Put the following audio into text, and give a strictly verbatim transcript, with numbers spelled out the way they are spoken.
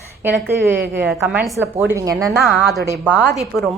எனக்கு கமெண்ட்ஸில் போடுவீங்க. என்னென்னா அதோடைய பாதிப்பு ரொம்ப.